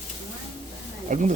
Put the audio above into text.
아, 근데.